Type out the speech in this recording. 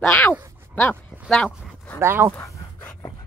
Đau, đau, đau, đau.